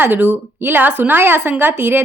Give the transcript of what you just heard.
ఇలా సునాయాసంగా తీరే.